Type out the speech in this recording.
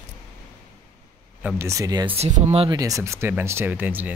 Hope this video helps you. For more videos, subscribe and stay with Engineer.